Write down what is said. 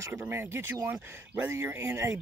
Gripper, man, get you one. Whether you're in a